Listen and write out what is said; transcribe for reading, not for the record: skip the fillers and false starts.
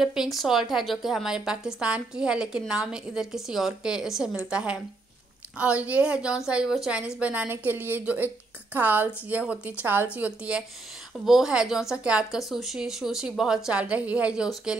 Pink salt है जो कि हमारे पाकिस्तान की है, लेकिन नाम इधर किसी और के से मिलता है। और ये है जौन सा वो चाइनीज़ बनाने के लिए जो एक खाल सी होती, छाल सी होती है, वो है जौन सा कि आजकल सुशी बहुत चल रही है, ये उसके।